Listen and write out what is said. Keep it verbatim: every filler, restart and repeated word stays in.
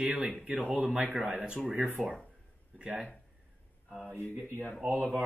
Scaling, get a hold of MicroEye. That's what we're here for. Okay? Uh, you get, you have all of our